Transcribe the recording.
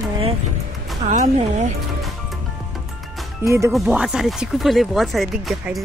है, आम है। ये देखो बहुत सारे चीकू फल है, बहुत सारे दिख गए फाइनली।